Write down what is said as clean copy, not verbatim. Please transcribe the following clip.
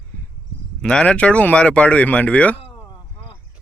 ના ના ચડવું, મારે પાડવી માંડવી હો.